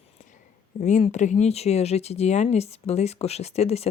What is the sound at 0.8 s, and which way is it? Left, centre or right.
Speech, left.